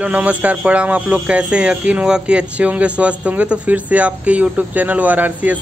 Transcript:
नमस्कार, प्रणाम। आप लोग कैसे हैं? यकीन होगा कि अच्छे होंगे, स्वस्थ होंगे। तो फिर से आपके YouTube channel Varanasi.